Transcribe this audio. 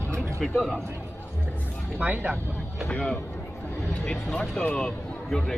It's bitter, huh? Mild alcohol. Yeah. It's not your